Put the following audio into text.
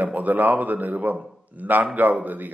முதலாவது நிருபம் 4வது அதிகாரம்.